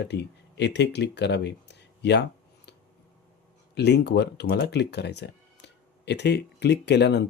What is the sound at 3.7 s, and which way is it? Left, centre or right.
Speech, left.